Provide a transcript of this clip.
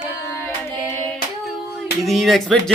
ఇది నేను ఎక్స్పెక్ట్.